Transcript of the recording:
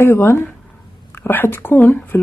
أيضا راح تكون في.